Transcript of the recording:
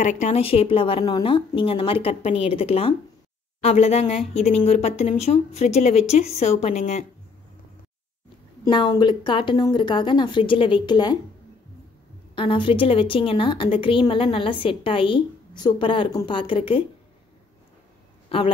கரெக்டான ஷேப்பில் வரணுன்னா நீங்கள் அந்த மாதிரி கட் பண்ணி எடுத்துக்கலாம். அவ்வளோதாங்க. இது நீங்கள் ஒரு 10 நிமிஷம் ஃப்ரிட்ஜில் வச்சு சர்வ் பண்ணுங்கள். நான் உங்களுக்கு காட்டணுங்கிறதுக்காக நான் ஃப்ரிட்ஜில் வைக்கல. ஆனால் ஃப்ரிட்ஜில் வச்சிங்கன்னா அந்த க்ரீமெல்லாம் நல்லா செட் ஆகி சூப்பராக இருக்கும் பார்க்குறக்கு. அவ்வளோ.